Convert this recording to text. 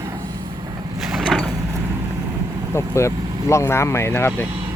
ต้องเปิดร่องน้ำใหม่นะครับเนี่ย